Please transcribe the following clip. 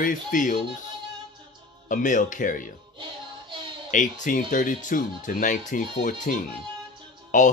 Fields, a mail carrier, 1832 to 1914.